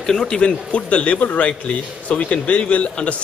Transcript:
Cannot even put the label rightly, so we can very well understand.